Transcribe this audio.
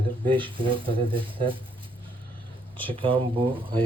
5 kilo karidesten çıkan bu.